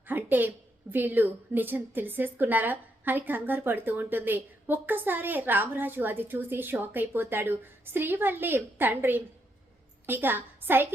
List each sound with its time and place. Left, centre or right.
0.0 s a woman's voice: right